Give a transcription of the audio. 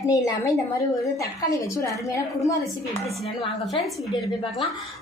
சட்னி இல்லாமல் இந்த மாதிரி ஒரு தக்காளி வச்சு ஒரு அருமையான குருமா ரெசிபி எப்படி செய்யலாம்னு வாங்க ஃப்ரெண்ட்ஸ், வீடியோவில் போய் பார்க்கலாம்.